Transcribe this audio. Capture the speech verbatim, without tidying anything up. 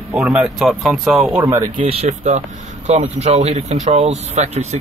Automatic type console, automatic gear shifter, climate control, heater controls, factory six.